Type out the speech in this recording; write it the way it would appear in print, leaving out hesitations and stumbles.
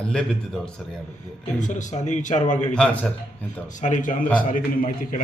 ಅಲ್ಲೇ ಬಿದ್ದಿದ್ದವ್ರು ಸರ್ ಯಾರು. ಏನು ಸರ್, ಸಾಲಿ ವಿಚಾರವಾಗಿ? ಹಾಂ ಸರ್, ಇಂಥವ್ರು. ಸಾಲಿ ವಿಚಾರ ಅಂದ್ರೆ ಸಾಲಿದ ನಿಮ್ಮ ಮಾಹಿತಿ ಕೇಳ.